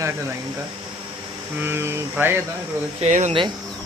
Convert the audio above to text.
కావట్లేదు నాకు ఇంకా. ట్రై చేద్దాం. ఇక్కడ ఒక చైర్ ఉంది.